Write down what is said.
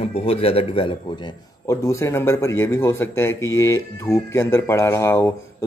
बहुत ज़्यादा डेवलप हो जाएं। और दूसरे नंबर पर यह भी हो सकता है कि ये धूप के अंदर पड़ा रहा हो तो।